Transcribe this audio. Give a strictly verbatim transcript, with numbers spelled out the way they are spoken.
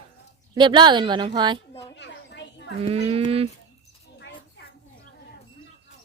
เรียบร้อยเป็นบ่น้องพลอย อืม